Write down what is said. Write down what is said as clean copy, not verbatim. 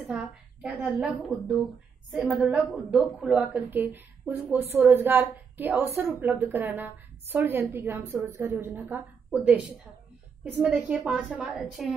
था, क्या था? लघु उद्योग से, मतलब लघु उद्योग खुलवा करके उसको स्वरोजगार के अवसर उपलब्ध कराना स्वर्ण जयंती ग्राम स्वरोजगार योजना का उद्देश्य था। इसमें देखिए 5 हमारे अच्छे हैं।